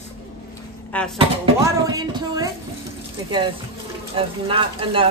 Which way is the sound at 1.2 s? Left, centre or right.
Centre.